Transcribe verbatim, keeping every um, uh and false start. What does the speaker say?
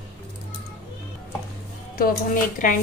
तो अब हम एक ग्राइंड।